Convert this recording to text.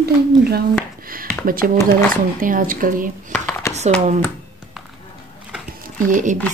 Time round बच्चे बहुत ज़्यादा सुनते हैं आजकल ये। सो ये ABC।